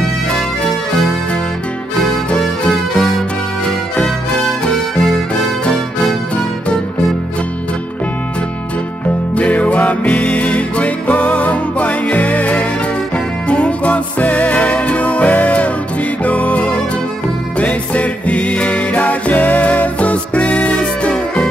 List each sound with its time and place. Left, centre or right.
3.6 s music: centre
9.3 s music: left